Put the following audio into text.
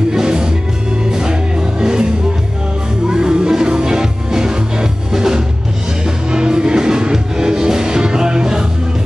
I want to.